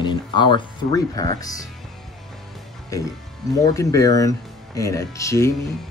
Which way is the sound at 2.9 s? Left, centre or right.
Centre.